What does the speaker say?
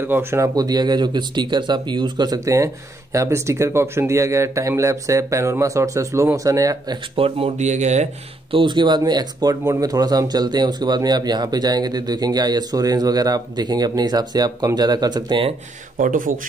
का ऑप्शन आपको दिया गया है, जो कि स्टिकर्स आप यूज कर सकते हैं। यहाँ पे स्टिकर का ऑप्शन दिया गया है, टाइम लैप्स है, पैनोरमा शॉट्स है, स्लो मोशन है, एक्सपर्ट मोड दिया गया है। तो उसके बाद में एक्सपर्ट मोड में थोड़ा सा हम चलते हैं। उसके बाद में आप यहाँ पे जाएंगे तो देखेंगे ISO range वगैरह आप देखेंगे, अपने हिसाब से आप कम ज़्यादा कर सकते हैं। ऑटो